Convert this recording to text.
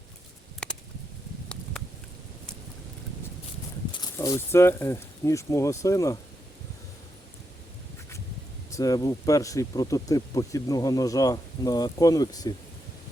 А ось це ніж мого сина. Це був перший прототип похідного ножа на конвексі.